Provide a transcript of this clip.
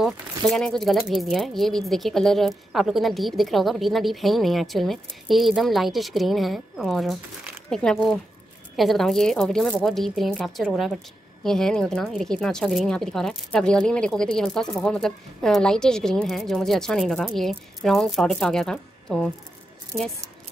भैया ने कुछ गलत भेज दिया है। ये भी देखिए कलर आप लोग को इतना डीप दिख रहा होगा, बट इतना डीप है ही नहीं एक्चुअल में, ये एकदम लाइटिश ग्रीन है। और एक मैं आपको कैसे बताऊँ, ये वीडियो में बहुत deep green capture हो रहा है, बट ये है नहीं उतना। ये देखिए इतना अच्छा ग्रीन यहाँ पे दिखा रहा है, आप रियली में देखोगे तो ये हल्का सा बहुत मतलब लाइटिश ग्रीन है, जो मुझे अच्छा नहीं लगा। ये रॉन्ग प्रोडक्ट आ गया था। तो यस।